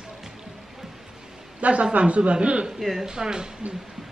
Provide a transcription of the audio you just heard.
That's afang soup, abi? Yeah, fine.